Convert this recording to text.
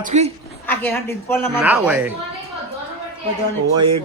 આ કે ડિમ્પલ. ના હોય. બધાને. ઓય.